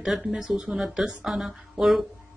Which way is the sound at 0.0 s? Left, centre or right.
Centre.